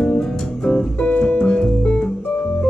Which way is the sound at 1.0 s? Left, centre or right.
Left.